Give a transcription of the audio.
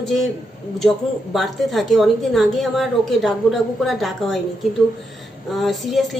যে যখন বাড়তে থাকে, অনেকদিন আগে আমার ওকে ডাকবো ডাকবো করে আর ডাকা হয়নি, কিন্তু সিরিয়াসলি।